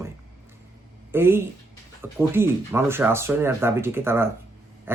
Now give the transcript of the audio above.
এই কোটি মানুষের আশ্রয় নেওয়ার দাবিটিকে তারা।